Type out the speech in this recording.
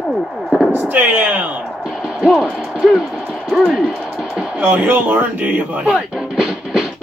Stay down. 1, 2, 3. Oh, you'll learn, do you, buddy? Fight!